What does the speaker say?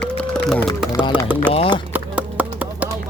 นั่น ก็ว่าแล้ว เห็นบ่